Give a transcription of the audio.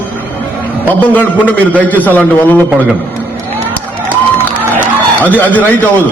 పబ్బం గడుపుకుంటే మీరు దయచేసి అలాంటి వాళ్ళలో పడకండి. అది రైట్ అవ్వదు.